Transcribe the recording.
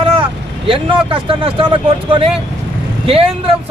ఎన్నో కష్ట నష్టాలు కోర్చుకొని కేంద్రం.